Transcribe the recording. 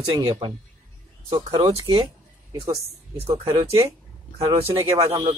खरोचेंगे अपन। सो खरोच के इसको खरोचने के बाद हम लोग।